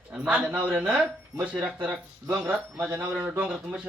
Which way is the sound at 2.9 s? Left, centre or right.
Right.